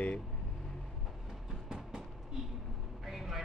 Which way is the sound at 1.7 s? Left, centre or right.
Centre.